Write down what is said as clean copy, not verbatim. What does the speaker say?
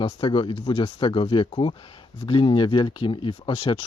i XX wieku w Glinnie Wielkim i w Osieczku.